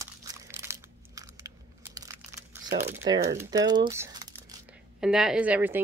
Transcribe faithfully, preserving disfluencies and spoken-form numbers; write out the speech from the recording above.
So there are those. And that is everything.